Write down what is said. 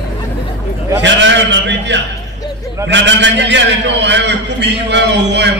Si hata wewe utatuitia? Unadanganyilia letoa wewe 10, wewe uoe.